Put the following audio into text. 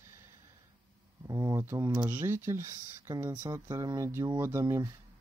Вот, умножитель с конденсаторами, диодами.